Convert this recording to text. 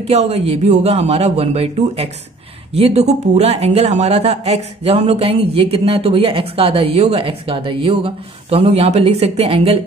क्या होगा, ये भी होगा हमारा 1/2 x। ये देखो पूरा एंगल हमारा था x, जब हम लोग कहेंगे ये कितना है तो भैया x का आधा ये होगा, x का आधा ये होगा, तो हम लोग यहाँ पे लिख सकते हैं एंगल।